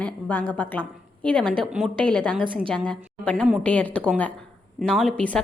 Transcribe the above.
வாங்க பார்க்கலாம். இதை வந்து முட்டையில் தாங்க செஞ்சாங்க. பண்ண முட்டையை எடுத்துக்கோங்க. 4 பீஸாக.